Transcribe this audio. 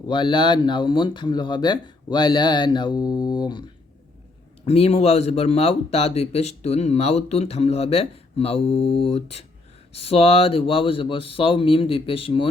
ওয়ালা নাউমুন থামলে হবে ওয়ালা নাউম। মিম ওয়াও জবর মাউ, তা দুই পেশ তুন, মাউতুন থামলে হবে মাউত। সদ ওয়াও জবর সৌ, মিম দুই পেশ মুন।